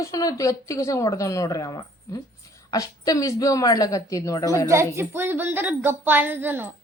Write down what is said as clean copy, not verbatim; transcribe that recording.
ಎತ್ತಿಗೆ ಹೊಡೆದ ನೋಡ್ರಿ ಅವ. ಅಷ್ಟು ಮಿಸ್ಬಿಹೇವ್ ಮಾಡ್ಲಕತ್ತಿದ್ ನೋಡ್ರಿ ಅವ ಎಲ್ಲರಿಗೆ. ಜಾಸ್ತಿ ಪೊಲೀಸ್ ಬಂದ್ರೆ ಗಪ್ಪ ಅನ್ನೋದನು.